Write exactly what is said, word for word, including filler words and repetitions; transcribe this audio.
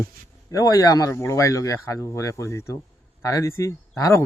এও আইয়া আমার বড় ভাইয়ের লগে সাজু করে পরিচিত, তারে দিছি, তারও।